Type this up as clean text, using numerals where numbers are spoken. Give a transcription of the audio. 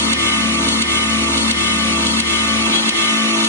(no speech)